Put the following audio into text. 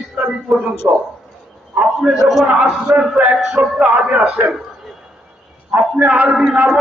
তারিখ পর্যন্ত। আপনি যখন আসবেন তো এক সপ্তাহ আগে আসেন। আপনি আরবি না।